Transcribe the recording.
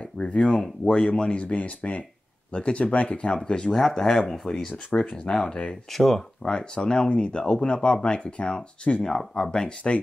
Reviewing where your money's being spent. Look at your bank account because you have to have one for these subscriptions nowadays. Sure. Right? So now we need to open up our bank accounts, excuse me, our bank statements.